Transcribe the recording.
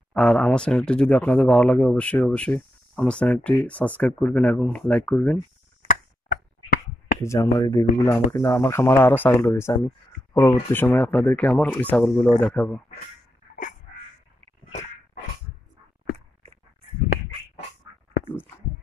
আর আমার চ্যানেলটি যদি আপনাদের ভালো লাগে অবশ্যই অবশ্যই আমার চ্যানেলটি সাবস্ক্রাইব করবেন এবং লাইক করবেন। এই যে আমার এই বেবিগুলো, আমার কিন্তু আমার খামারে আরও ছাগল রয়েছে, আমি পরবর্তী সময়ে আপনাদেরকে আমার ওই ছাগলগুলো দেখাবো।